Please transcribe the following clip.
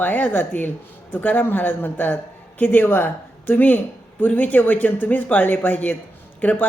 वाया जातील. तुकाराम महाराज म्हणतात की देवा, तुम्ही पूर्वीचे वचन तुम्हीच पाळले पाहिजेत. कृपा.